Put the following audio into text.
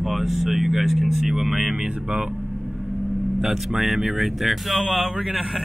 Pause so you guys can see what Miami is about. That's Miami right there. So we're gonna head